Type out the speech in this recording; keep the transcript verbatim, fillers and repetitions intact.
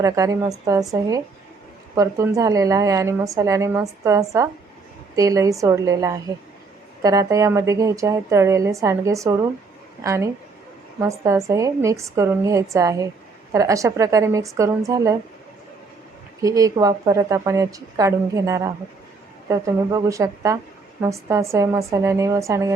प्रकारे मस्त असं हे परतून झालेलं आहे आणि मसाल्याने मस्त असा तेलही सोडलेलं आहे. तर आता यामध्ये घ्यायचे आहे तळलेले सांडगे सोडून आणि मस्त असं हे मिक्स करून घ्यायचं आहे. तर अशा प्रकारे मिक्स करून झालं की एक वाफ परत आपण याची काढून घेणार आहोत. तर तुम्ही बघू शकता, मस्त असं हे मसाल्याने व सांडग्याने.